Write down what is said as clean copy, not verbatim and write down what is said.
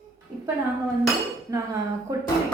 இப்போ நாங்கள் கொட்டி.